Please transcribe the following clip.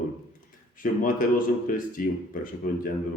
Щоб мати розум Христів, 1 Коринтян.